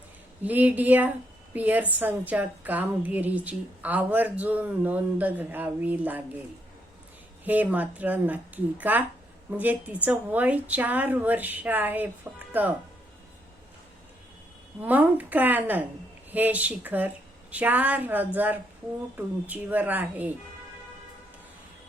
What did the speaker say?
Lydia पियर्सनच्या कामगिरीची आवर्जून नोंद घ्यावी लागेल, हे मात्र नक्की. का म्हणजे तिचं वय 4 वर्ष आहे फक्त. माउंट कॅनन हे शिखर 4000 फूट उंचीवर आहे.